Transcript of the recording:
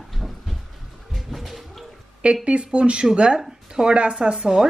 1 teaspoon sugar, थोड़ा सा salt.